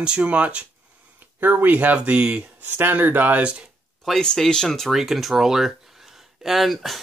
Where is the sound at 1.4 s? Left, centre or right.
Right.